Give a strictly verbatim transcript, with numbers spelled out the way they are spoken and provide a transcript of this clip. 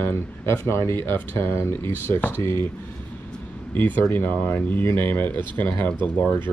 F ninety, F ten, E sixty, E thirty-nine, you name it, it's gonna have the larger